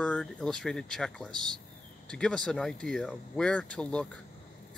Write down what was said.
Bird Illustrated Checklists to give us an idea of where to look.